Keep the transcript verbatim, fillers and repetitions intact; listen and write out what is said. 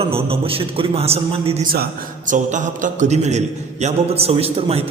मित्रांनो, नमो शेतकरी महासन्मान निधीचा चौथा हप्ता कधी मिळेल याबाबत सविस्तर माहिती.